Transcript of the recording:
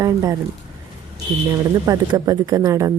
വേണ്ടായിരുന്നു. പിന്നെ അവിടെ നിന്ന് പതുക്കെ പതുക്കെ നടന്ന്.